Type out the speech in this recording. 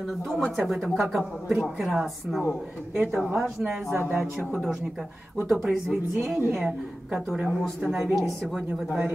Думать об этом как о прекрасном. Это важная задача художника. Вот то произведение, которое мы установили сегодня во дворе.